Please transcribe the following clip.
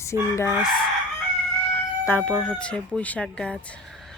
সিম গাছ, তারপর হচ্ছে পুঁইশাক গাছ।